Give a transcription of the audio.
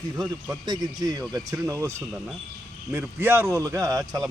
ఈరోజు ప్రత్యేకించి ఒక చిరునవ్వు వస్తుందన్న. మీరు పిఆర్ఓలుగా చాలా